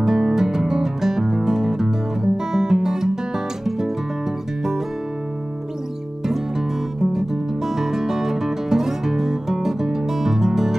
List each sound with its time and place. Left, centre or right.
0.0 s music: centre
7.0 s music: centre